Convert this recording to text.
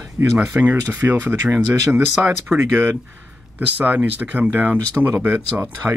Use my fingers to feel for the transition. This side's pretty good. This side needs to come down just a little bit, so I'll tighten.